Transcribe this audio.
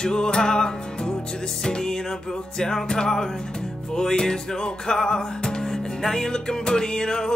Your heart. Moved to the city in a broke down car, and 4 years no car, and now you're looking pretty in a